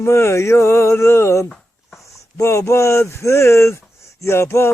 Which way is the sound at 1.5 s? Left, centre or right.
Centre.